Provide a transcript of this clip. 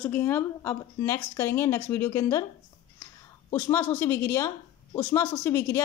चुके हैं। अब नेक्स्ट करेंगे नेक्स्ट वीडियो के अंदर। ऊष्माशोषी विक्रिया। ऊष्माशोषी विक्रिया।